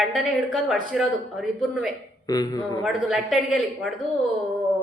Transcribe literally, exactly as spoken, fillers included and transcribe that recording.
ಗಂಡನೇ ಹಿಡ್ಕೊಂಡು ಹೊಡ್ಸಿರೋದು ಅವ್ರಿಬ್ಬರ್ನುವೆ. ಹ್ಮ್ ಹ್ಮ್ ಹೊಡೆದು ಲಟ್ಟಣಿಗೆಲಿ ಹೊಡೆದು.